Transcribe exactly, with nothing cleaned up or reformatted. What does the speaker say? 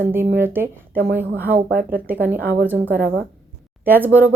संधी मिळते. त्यामुळे हा उपाय प्रत्येकाने आवर्जून करावा. त्याचबरोबर.